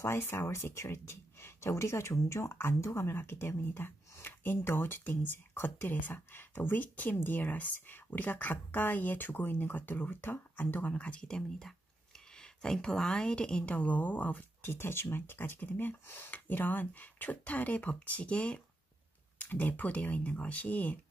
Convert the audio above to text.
Place our security. 자, 우리가 종종 안도감을 갖기 때문이다. In those things, 것들에서. That we keep near us. 우리가 가까이에 두고 있는 것들로부터 안도감을 가지기 때문이다. 자, implied in the law of detachment까지 되면 이런 초탈의 법칙에 내포되어 있는 것이.